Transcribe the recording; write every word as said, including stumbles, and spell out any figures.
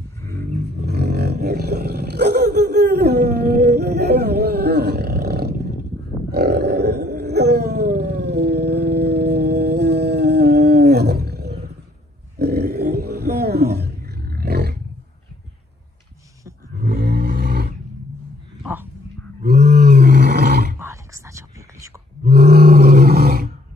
О, Алекс начал пекличку.